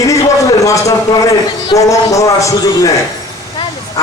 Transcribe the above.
30 বছরের মাস্টার প্ল্যানের কলম ধরার সুযোগ নেয়।